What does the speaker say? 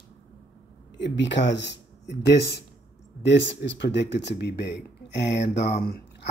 Because this is predicted to be big. And